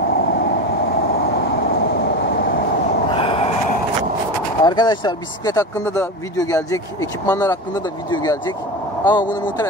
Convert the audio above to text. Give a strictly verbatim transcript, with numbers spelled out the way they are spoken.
Arkadaşlar bisiklet hakkında da video gelecek, ekipmanlar hakkında da video gelecek. Ama bunu muhtemelen